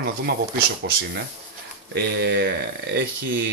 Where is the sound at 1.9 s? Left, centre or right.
Right.